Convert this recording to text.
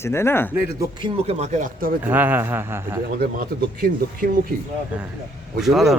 তাই না? না, এটা দক্ষিণ মুখে মাকে রাখতে হবে তো। হ্যাঁ হ্যাঁ হ্যাঁ হ্যাঁ। আমাদের মা তো দক্ষিণমুখী, ওই জন্য।